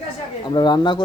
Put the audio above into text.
আমরা রান্না।